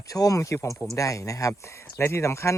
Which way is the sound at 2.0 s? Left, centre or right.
Left.